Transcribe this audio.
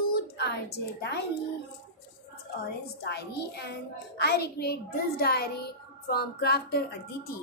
Cute RJ diary. It's orange diary, and I recreate this diary from Crafter Adity.